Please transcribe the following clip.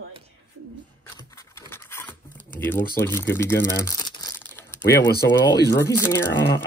He looks like he could be good, man. But yeah, so with all these rookies in here, I